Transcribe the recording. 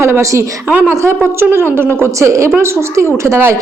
ভালোবাসি, আমার মাথায় প্রচন্ড যন্ত্রণা করছে। এবারে স্বস্তিক উঠে দাঁড়ায়।